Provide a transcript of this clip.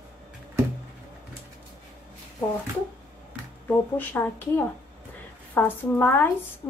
Corto, vou puxar aqui, ó. Faço mais